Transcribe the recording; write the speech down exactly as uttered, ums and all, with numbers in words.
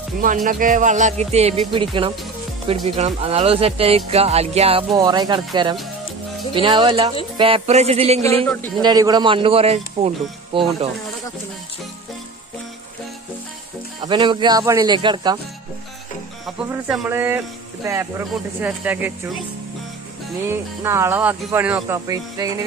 ഈ മണ്ണൊക്കെ വെള്ളമാക്കി തേമ്പി പിടിക്കണം, പിടിപ്പിക്കണം. എന്നാലും സെറ്റായി നിൽക്കുക, അല്ലെങ്കിൽ ആകെ ബോറായി കിടക്കരം. പിന്നെ അതുമല്ല, പേപ്പർ വെച്ചിട്ടില്ലെങ്കിൽ ഇതിന്റെ അടിയിൽ കൂടെ മണ്ണ് കുറെ പോണ്ടു പോകും കേട്ടോ. അപ്പൊ നമുക്ക് ആ പണിയിലേക്ക് കിടക്കാം. അപ്പൊ ഫ്രണ്ട്സ്, നമ്മള് പേപ്പർ കൂട്ടി സെറ്റാക്കി വെച്ചു. ഇനി നാളെ ബാക്കി പണി നോക്കാം. അപ്പൊ ഇങ്ങനെ.